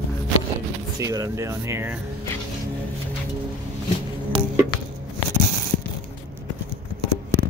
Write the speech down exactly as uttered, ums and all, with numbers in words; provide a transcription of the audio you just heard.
See if you can see what I'm doing here.